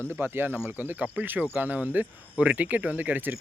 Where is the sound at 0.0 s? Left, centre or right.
Right.